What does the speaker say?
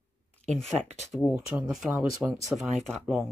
infect the water and the flowers won't survive that long.